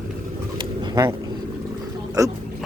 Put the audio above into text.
นั่ง อึ๊บ